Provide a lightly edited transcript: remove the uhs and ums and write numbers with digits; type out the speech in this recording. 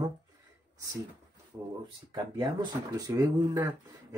Si cambiamos inclusive una